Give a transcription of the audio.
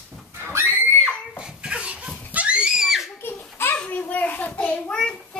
He tried looking everywhere, but they weren't.